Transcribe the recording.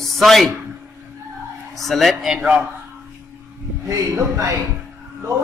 Save, select and run. Thì lúc này đối.